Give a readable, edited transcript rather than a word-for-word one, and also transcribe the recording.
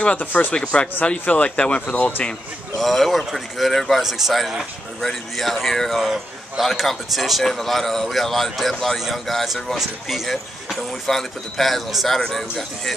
About the first week of practice, how do you feel like that went for the whole team? It went pretty good. Everybody's excited and ready to be out here. A lot of competition, we got a lot of depth, a lot of young guys. Everyone's competing. And when we finally put the pads on Saturday, we got to hit.